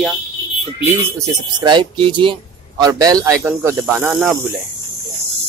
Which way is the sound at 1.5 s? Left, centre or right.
Centre.